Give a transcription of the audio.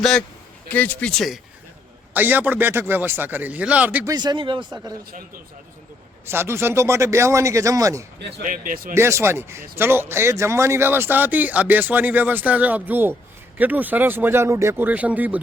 કે જ પીછે અહીંયા પણ બેઠક વ્યવસ્થા કરેલી છે. એટલે હાર્દિકભાઈ, શેની વ્યવસ્થા કરેલી છે? સાધુ સંતો માટે બેહવાની કે જમવાની? બેસવાની. ચલો, એ જમવાની વ્યવસ્થા હતી, આ બેસવાની વ્યવસ્થા છે. આપ જુઓ, કેટલું સરસ મજાનું ડેકોરેશનથી બધું.